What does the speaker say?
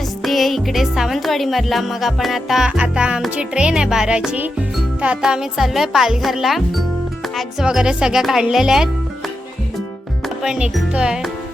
ते इकडे सावंतवाडीमधला. मग आपण आता आता आमची ट्रेन आहे 12ची, तर आता आम्ही चाललो आहे पालघरला. बॅग्स वगैरे सगळ्या काढलेल्या आहेत, आपण निघतोय.